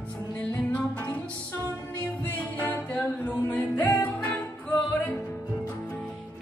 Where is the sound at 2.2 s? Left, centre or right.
Left.